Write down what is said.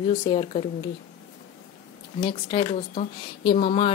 Share करूँगी। Next है दोस्तों ये ममा।